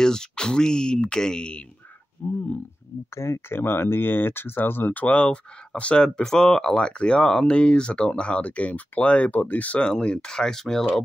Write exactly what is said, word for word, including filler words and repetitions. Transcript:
Dream Game. Hmm, okay, it came out in the year two thousand twelve. I've said before, I like the art on these. I don't know how the games play, but they certainly entice me a little.